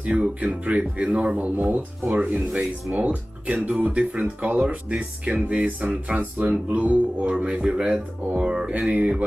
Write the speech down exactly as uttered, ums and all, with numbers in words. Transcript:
You can print in normal mode or in vase mode. You can do different colors. This can be some translucent blue or maybe red or any.